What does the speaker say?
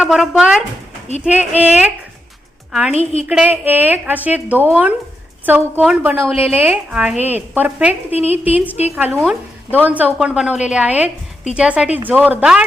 बरोबर इथे एक आणि इकडे एक असे दोन चौकोन बनवलेले आहेत. परफेक्ट तिने तीन स्टिक घालून दोन चौकोन बनवलेले आहेत. तिच्यासाठी जोरदार.